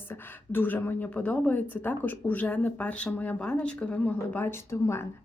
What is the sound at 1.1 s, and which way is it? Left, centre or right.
Speech, left.